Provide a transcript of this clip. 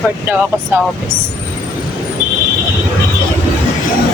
Report daw ako sa office.